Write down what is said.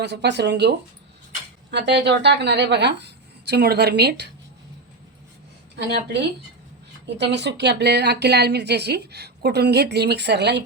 असं पसरून घेऊ. आता याच्यावर टाकणार आहे बघा चिमूटभर मीठ आणि आपली इथं मी सुकी आपले अख्खी लाल मिरची अशी कुटून घेतली मिक्सरला. ही.